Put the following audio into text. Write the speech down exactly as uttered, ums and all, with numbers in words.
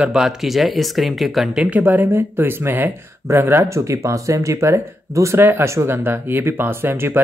अगर बात की जाए इस क्रीम के कंटेंट के बारे में तो इसमें है भृंगराज जो कि पाँच सौ एम जी पर है, दूसरा है अश्वगंधा, ये भी पाँच सौ एम जी पर।